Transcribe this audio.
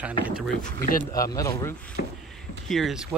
Trying to get the roof. We did a metal roof here as well.